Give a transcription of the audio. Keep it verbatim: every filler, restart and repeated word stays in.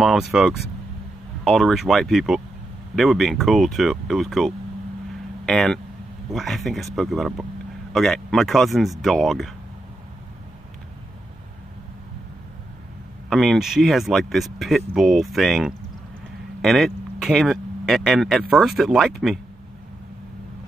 Mom's folks, all the rich white people, they were being cool too. It was cool. And well, I think I spoke about it. Okay, my cousin's dog. I mean, she has like this pit bull thing, and it came, and at first it liked me.